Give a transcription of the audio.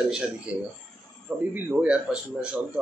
हमेशा दिखेगा। कभी भी लो यार पश्मीना शॉल तो।